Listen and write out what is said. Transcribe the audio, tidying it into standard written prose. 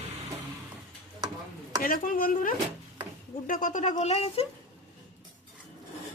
এ দেখুন বন্ধুরা, গুড়টা কতটা গলে গেছে।